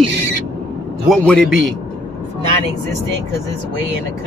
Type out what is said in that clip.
What would it be? Non-existent, because it's way in the